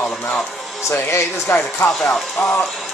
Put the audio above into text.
Called him out, saying, hey, this guy's a cop-out.